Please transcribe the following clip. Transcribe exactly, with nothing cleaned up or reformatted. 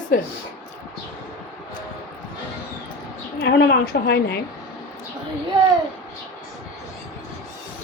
এখনো মাংস হয় নাই।